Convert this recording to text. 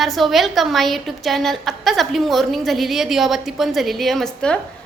So welcome my YouTube channel. आत्ताच आपली morning झालेली आहे, दिवाबत्ती पण झालेली आहे मस्त.